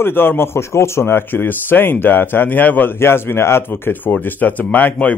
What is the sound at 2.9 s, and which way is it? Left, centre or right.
Speech, left.